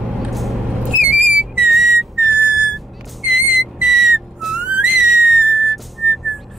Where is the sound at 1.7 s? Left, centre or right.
Centre.